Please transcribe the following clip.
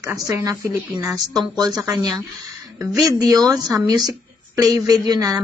Caster na Pilipinas tungkol sa kanyang video, sa music play video na.